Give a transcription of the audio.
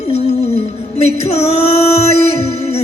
ไม่คลาย